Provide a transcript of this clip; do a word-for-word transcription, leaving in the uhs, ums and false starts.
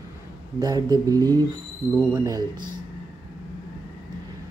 that they believe no one else.